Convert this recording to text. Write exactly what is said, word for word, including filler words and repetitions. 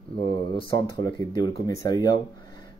le centre ولا كيديو ال comisaría.